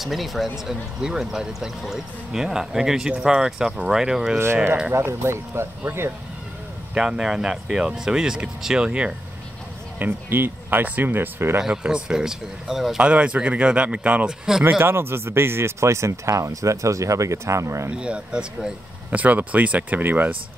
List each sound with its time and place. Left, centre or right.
0.0 s speech: centre
4.9 s speech: right
6.9 s speech: centre
9.9 s speech: right
11.6 s speech: centre
13.0 s speech: centre
14.6 s speech: right
17.9 s speech: centre
19.0 s speech: right